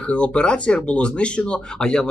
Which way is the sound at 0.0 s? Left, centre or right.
Left.